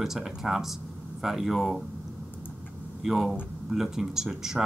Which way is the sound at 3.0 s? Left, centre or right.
Centre.